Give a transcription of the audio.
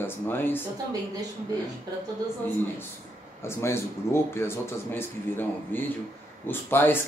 Das mães. Eu também deixo um beijo para todas as mães. Isso. As mães do grupo e as outras mães que virão o vídeo, os pais.